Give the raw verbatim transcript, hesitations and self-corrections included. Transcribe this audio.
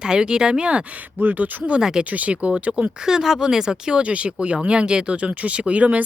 다육이라면 물도 충분하게 주시고 조금 큰 화분에서 키워주시고 영양제도 좀 주시고 이러면서.